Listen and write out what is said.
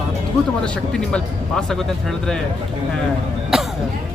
ಅದ್ಭುತವಾದ ಶಕ್ತಿ ನಿಮ್ಮಲ್ಲಿ ಪಾಸ್ ಆಗುತ್ತೆ ಅಂತ ಹೇಳಿದ್ರೆ.